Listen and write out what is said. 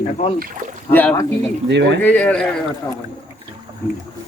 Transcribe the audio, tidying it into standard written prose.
এখন বাকি জি ভাই।